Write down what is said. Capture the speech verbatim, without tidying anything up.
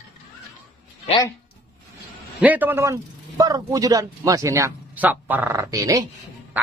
Oke. Nih teman-teman, perwujudan mesinnya seperti ini.